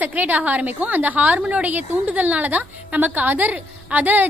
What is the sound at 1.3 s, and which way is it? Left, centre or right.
Speech, centre.